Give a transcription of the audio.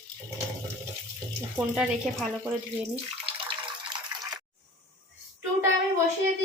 ফোনটা রেখে ভালো করে ধুয়ে নিই। স্টুটা আমি বসিয়ে।